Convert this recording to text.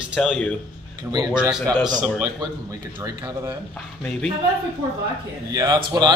Tell you Can we inject what works and doesn't that with some work. liquid and we could drink out of that? Maybe. How about if we pour vodka in it? Yeah, that's what I